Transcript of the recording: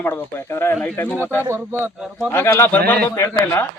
ಮಾಡ್ಬೇಕು. ಯಾಕಂದ್ರೆ night time ಮತ್ತೆ ಆಗಲ್ಲ, ಬರಬಾರ್ದು ಅಂತ ಹೇಳ್ತಾ ಇಲ್ಲ.